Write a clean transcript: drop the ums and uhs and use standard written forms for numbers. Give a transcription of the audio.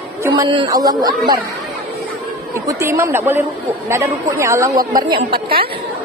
Cuman Allahu Akbar. Ikuti imam, tidak boleh ruku. Tidak ada rukunya. Allahu Akbarnya 4 kah?